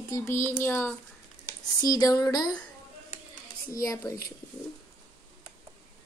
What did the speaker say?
It will be in your C downloader. C app, I'll show you.